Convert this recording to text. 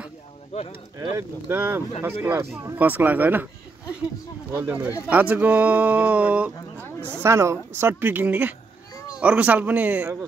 एकदम first class. First class होइन? Golden way. आजको सानो सर्ट पिकिङ नि के, अर्को साल पनि।